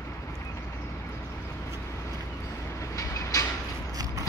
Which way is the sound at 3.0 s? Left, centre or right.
Left.